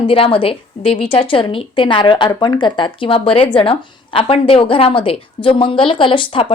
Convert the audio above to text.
मंदिरामध्ये देवीच्या चरणी ते नारळ अर्पण करतात किंवा बरेच जण आपण देवघरामध्ये जो मंगल कलश स्थापन.